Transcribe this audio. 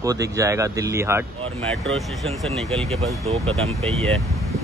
को दिख जाएगा दिल्ली हाट। और मेट्रो स्टेशन से निकल के बस 2 कदम पे ही है।